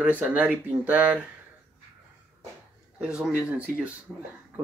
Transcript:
Resanar y pintar. Esos son bien sencillos.